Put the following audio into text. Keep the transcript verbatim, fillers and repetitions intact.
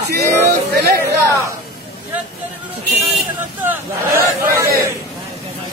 शिवसेनेचा. शेतकरी विरोधी कायदे रद्द.